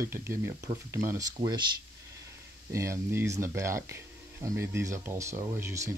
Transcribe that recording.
It gave me a perfect amount of squish. And these in the back, I made these up also, as you've seen.